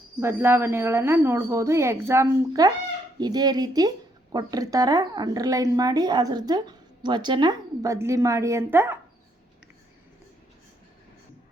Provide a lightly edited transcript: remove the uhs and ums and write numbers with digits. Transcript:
ಬದಲಾವಣೆಗಳನ್ನು ನೋಡ್ಬೋದು. ಎಕ್ಸಾಮ್ಗೆ ಇದೇ ರೀತಿ ಕೊಟ್ಟಿರ್ತಾರೆ, ಅಂಡರ್ಲೈನ್ ಮಾಡಿ ಅದ್ರದ್ದು ವಚನ ಬದಲಿ ಮಾಡಿ ಅಂತ.